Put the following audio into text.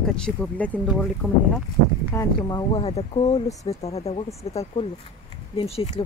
كتشوفوا بلاتي ندور لكم ليها. ها أنتم، هو هذا كله السبيطار، هذا هو السبيطار كله اللي مشيت له.